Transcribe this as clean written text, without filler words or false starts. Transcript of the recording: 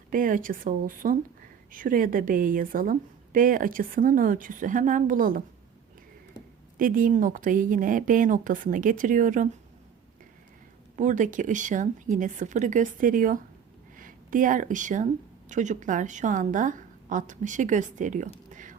B açısı olsun. Şuraya da B'yi yazalım. B açısının ölçüsü hemen bulalım. Dediğim noktayı yine B noktasına getiriyorum. Buradaki ışın yine 0'ı gösteriyor. Diğer ışın çocuklar şu anda 60'ı gösteriyor.